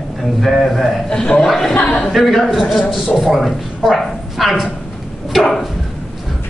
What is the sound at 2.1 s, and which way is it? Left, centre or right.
Speech, centre.